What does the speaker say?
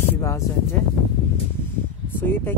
Gibi az önce. Suyu pek